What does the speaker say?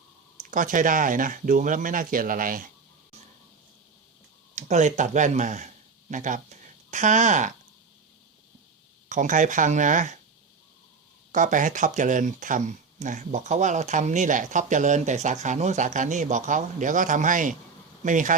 ก็ใช้ได้นะ ดูแล้วไม่น่าเกลียดอะไร ก็เลยตัดแว่นมานะครับ ถ้าของใครพังนะ ก็ไปให้ท็อปเจริญทำนะ บอกเขาว่าเราทำนี่แหละท็อปเจริญแต่สาขาโน้นสาขานี่บอกเขาเดี๋ยวก็ทำให้ไม่มีค่า